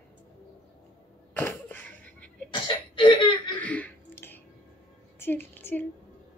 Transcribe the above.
Chill chill.